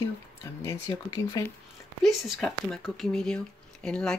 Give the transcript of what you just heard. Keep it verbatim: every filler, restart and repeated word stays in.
You. I'm Nancy, your cooking friend. Please subscribe to my cooking video and like.